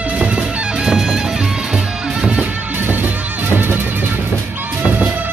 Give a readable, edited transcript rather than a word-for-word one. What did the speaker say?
(no speech)